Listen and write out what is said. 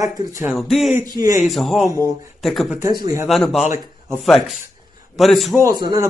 Back to the channel. DHEA is a hormone that could potentially have anabolic effects, but its role as an